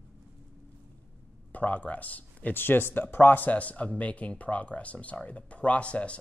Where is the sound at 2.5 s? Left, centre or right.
Left.